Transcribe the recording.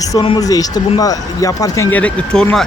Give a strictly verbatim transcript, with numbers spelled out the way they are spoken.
Pistonumuz değişti. Bunda yaparken gerekli torna.